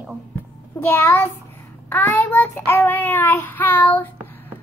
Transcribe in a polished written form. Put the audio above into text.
Yes, I looked around my house.